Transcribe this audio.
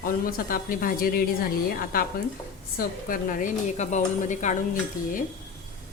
Almost आता आपली भाजी रेडी झाली आहे. आता आपण सर्व करणार आहे. मी एका बाउलमध्ये काढून घेते आहे.